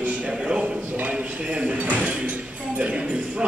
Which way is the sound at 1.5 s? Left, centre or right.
Right.